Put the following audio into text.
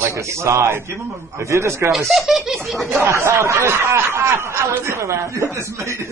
Like a side. If you just grab a... Listen to that. You just made it.